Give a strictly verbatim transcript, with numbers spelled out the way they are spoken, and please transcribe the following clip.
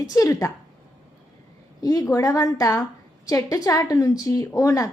చిరుత. ఈ గొడవంతా చెట్టుచాటు నుంచి ఓ.